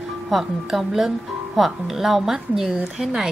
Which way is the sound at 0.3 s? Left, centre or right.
Centre.